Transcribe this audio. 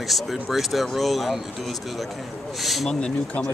Embrace that role and do as good as I can. Among the newcomers.